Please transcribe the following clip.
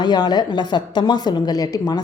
வாயால் நல்லா சத்தமாக சொல்லுங்கள், இல்லாட்டி.